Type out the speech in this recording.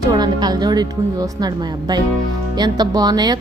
చూడండి, కళ్ళజోడు ఇట్టుకుని చూస్తున్నాడు మా అబ్బాయి, ఎంత బాగున్నాయో.